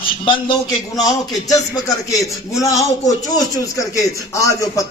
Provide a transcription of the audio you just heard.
बंदों के गुनाहों के जज्ब करके, गुनाहों को चूस चूस करके आज वो।